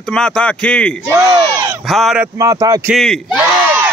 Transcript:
माता की, भारत माता की।